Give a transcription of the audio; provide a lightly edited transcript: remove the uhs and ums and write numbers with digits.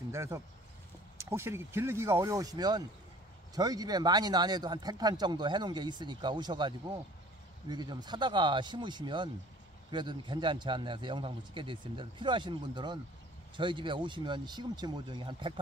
그래서 혹시 이렇게 기르기가 어려우시면 저희 집에 많이는 안 해도 한 100판 정도 해놓은 게 있으니까 오셔가지고 이렇게 좀 사다가 심으시면 그래도 좀 괜찮지 않나 해서 영상도 찍게 됐습니다. 필요하신 분들은 저희 집에 오시면 시금치 모종이 한 100판.